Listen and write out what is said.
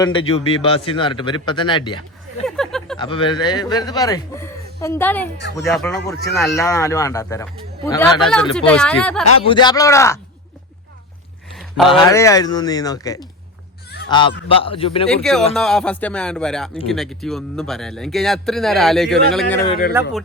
ഉണ്ട് ജുബി ഭാസി എന്ന് പറഞ്ഞിട്ട് ഇവരിപ്പൊ തന്നെ അടിയാ. അപ്പൊ വെറുതെ വെറുതെ പറയും. എന്താണ്? പുതിയാപ്പിളിനെ കുറിച്ച് നല്ല നാല് വേണ്ടാത്തരം. പുതിയാപ്പിളിനെ കുറിച്ചിട്ടോ? ഞാനാ ആ പുതിയാപ്പിള ഇവിടെ വാ. മഴയായിരുന്നു നീന്നൊക്കെ. ആ ജുബിനെ എനിക്ക് ഒന്നാ ഫസ്റ്റ് ടൈം ആയിട്ട് വരാം. എനിക്ക് നെഗറ്റീവ് ഒന്നും പറയാനില്ല. എനിക്ക് ഞാൻ അത്രയും നേരം ആലോചിക്കും നിങ്ങൾ ഇങ്ങനെ.